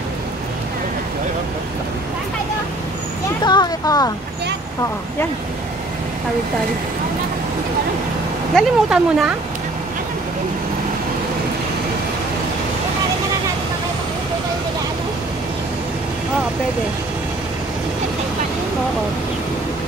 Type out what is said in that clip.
Saan kayo? Ito, oo. Akyat? Oo, yan. Tawid-tawid. Nalimutan mo na? Kukarin na lang natin mamaya pag-upo tayo nila ano. Oo, pwede. Oo.